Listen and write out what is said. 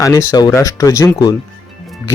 आणि सौराष्ट्र जिंकून.